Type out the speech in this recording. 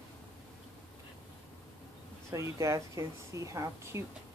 So you guys can see how cute